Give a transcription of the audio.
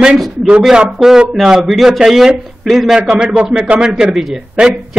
Comments जो भी आपको वीडियो चाहिए प्लीज मेरा कमेंट बॉक्स में कमेंट कर दीजिए, राइट।